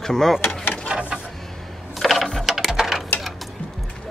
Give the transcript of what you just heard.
Come out.